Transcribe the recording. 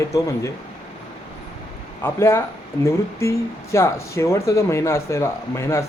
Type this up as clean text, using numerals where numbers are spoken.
तो म्हणजे आपल्या निवृत्तीच्या शेवटचा जो महिना.